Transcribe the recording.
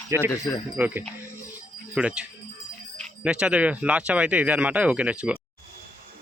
Okay, చూడొచ్చు. Next అది last shop అయితే ఇదే అనమాట. Okay, next go.